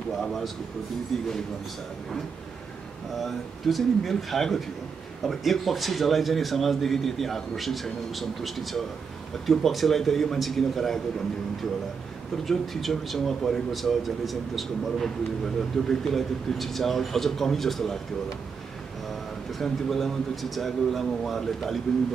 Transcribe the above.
आवाजको प्रतिनिधि गरेको अनुसार होइन, त्यो चाहिँ नि मेल खाएको थियो। अब एक पक्ष जसलाई चाहिँ समाजदेखि त्यति आक्रोशै छैन, ऊ सन्तुष्टि छ, त्यो पक्षलाई त यो मान्छे किन कराएको भन्ने हुन्थ्यो होला। तर जो थिचोमिचोमा परेको छ, जसले चाहिँ त्यसको मर्म बुझेको छ, त्यो व्यक्तिलाई त त्यो चिच्यावट अझ कमी जस्तो लाग्थ्यो होला। त्यस कारण त्यो बेलामा त्यो चिच्याएको बेलामा उहाँहरूले ताली पनि।